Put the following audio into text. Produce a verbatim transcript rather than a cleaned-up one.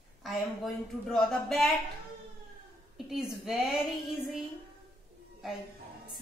I am going to draw the bat. It is very easy. Like.